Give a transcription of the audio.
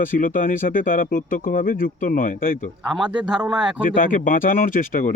শ্লীলতাহানির সাথে তারা প্রত্যক্ষভাবে যুক্ত নয়, তাই তো? আমাদের ধারণা এখন যে তাকে বাঁচানোর চেষ্টা করে।